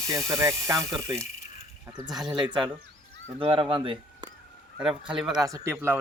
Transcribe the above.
Sensor rack काम करतोय, आता झालेलं आहे चालू. दोरा बांधतोय. अरे खाली बघा, असं टेप लावलं.